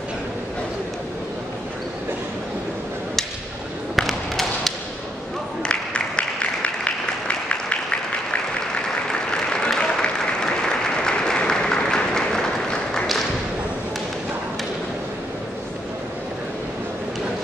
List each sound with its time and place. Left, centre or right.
3.9 s basketball bounce: centre
5.6 s applause: centre